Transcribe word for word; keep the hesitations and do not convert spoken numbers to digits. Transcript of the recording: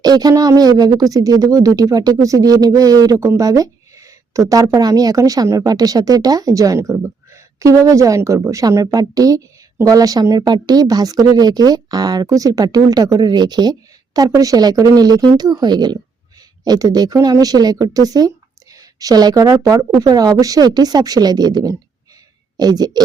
এখানে আমি এইভাবে কুচি দিয়ে দেবো, দুটি পাটে কুচি দিয়ে নেবে এইরকমভাবে। তো তারপর আমি এখন সামনের পাটের সাথে এটা জয়েন করব। কিভাবে জয়েন করব? সামনের পাটটি, গলার সামনের পাটটি ভাঁজ করে রেখে আর কুচির পাটটি উল্টা করে রেখে তারপরে সেলাই করে নিলে কিন্তু হয়ে গেল। এই তো দেখুন আমি সেলাই করতেছি। সেলাই করার পর উপরে অবশ্যই একটি সাপ সেলাই দিয়ে দিবেন। এই যে।